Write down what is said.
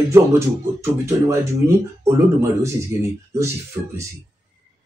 Ẹjọ́ bó ti kó tóbi tó níwájú yín, Olódùmarè ó sì ṣe kíni, yóò sì fòpin sí i.